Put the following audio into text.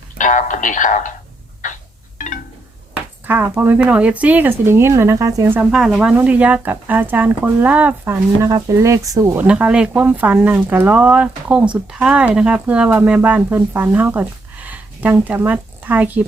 ครับสวัสดีครับ ค่ะพ่อแม่พี่น้อง FC ก็สิได้ยินแล้วนะคะ เสียงสัมภาษณ์ระหว่างนนทิยากับอาจารย์คนล่าฝันนะคะ เป็นเลขสูตรนะคะ เลขความฝันนั่นก็รอโค้งสุดท้ายนะคะ เพื่อว่าแม่บ้านเพิ่นฝันเฮาก็ จังจะมาถ่ายคลิป